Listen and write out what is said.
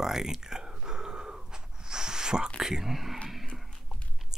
Right. Fucking.